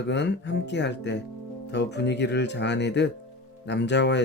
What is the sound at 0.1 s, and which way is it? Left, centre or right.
Speech, left.